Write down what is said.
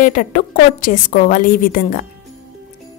Coat చేసుకోవాలి ఈ విధంగా.